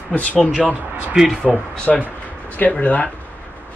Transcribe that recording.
With sponge on, it's beautiful. So let's get rid of that.